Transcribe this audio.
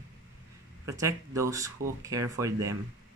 Protect those who care for them.